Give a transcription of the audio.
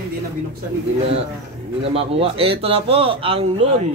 Hindi na binuksan. Hindi na makuha. Ito na po ang Noon.